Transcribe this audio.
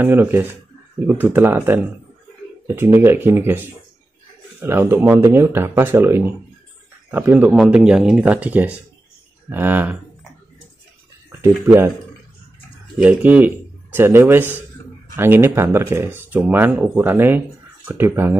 Ngono guys, iku kudu telaten. Jadi ini kayak gini guys. Nah, untuk mountingnya udah pas kalau ini, tapi untuk mounting yang ini tadi guys, nah gede banget ya. Iki jane wis anginnya banter guys, cuman ukurannya gede banget.